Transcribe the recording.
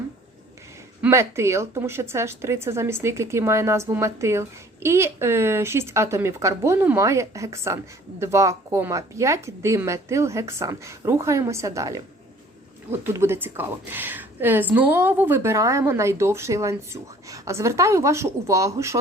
Метил, тому що це H3, це замісник, який має назву метил. І 6 атомів карбону має гексан. 2,5 диметилгексан. Рухаємося далі. От тут буде цікаво. Знову вибираємо найдовший ланцюг. А звертаю вашу увагу, що